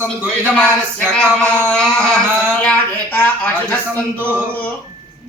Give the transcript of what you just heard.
సంతు యజమానస్య కామాః. సత్యాయేతా ఆశిషః సంతు.